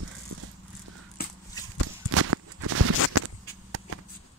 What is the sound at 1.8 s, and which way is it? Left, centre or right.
Walk, right.